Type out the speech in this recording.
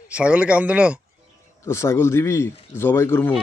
ছাগলে কান্দে না তো ছাগল দিবি, জবাই করবো।